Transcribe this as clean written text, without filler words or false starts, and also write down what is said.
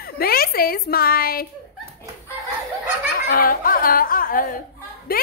This is my.